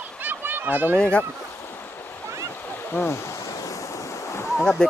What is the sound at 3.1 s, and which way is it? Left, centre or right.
Waves, left.